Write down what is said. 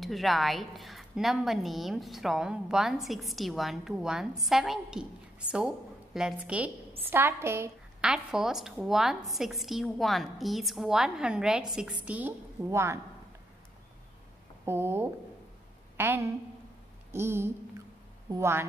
To write number names from 161 to 170. So let's get started. At first, 161 is 161. O N E 1.